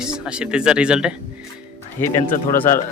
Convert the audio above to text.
असे त्याचा रिझल्ट आहे. हे त्यांचं थोडासा.